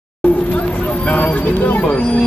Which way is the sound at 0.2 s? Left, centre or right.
Left.